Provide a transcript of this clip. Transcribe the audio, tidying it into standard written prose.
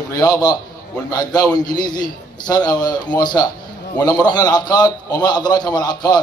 رياضة والمعداوي إنجليزي سنة مواساة. ولما رحنا العقاد وما ادراك ما العقاد.